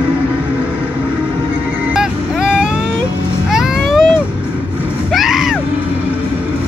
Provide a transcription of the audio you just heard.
Oh! Oh!